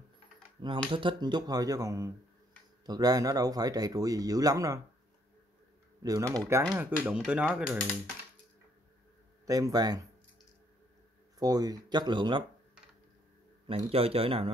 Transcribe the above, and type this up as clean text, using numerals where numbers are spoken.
Nó không thích thích một chút thôi chứ còn thực ra nó đâu phải trầy trụi gì dữ lắm đâu. Điều nó màu trắng, cứ đụng tới nó cái rồi tem vàng, phôi chất lượng lắm. Này cũng chơi chơi nào nữa.